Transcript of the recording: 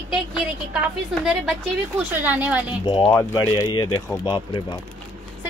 ये देखिए काफी सुंदर है, बच्चे भी खुश हो जाने वाले हैं। बहुत बढ़िया, ये देखो बाप रे बाप। सर।